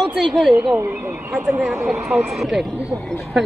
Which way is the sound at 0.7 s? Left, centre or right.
Right.